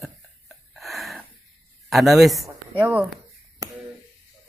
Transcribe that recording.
Anu wis. Ya, Bu.